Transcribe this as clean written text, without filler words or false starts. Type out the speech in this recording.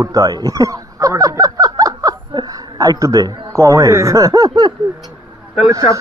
ঘুরতে হয়। আর একটু দে, কম হয়ে গেছে। তাহলে।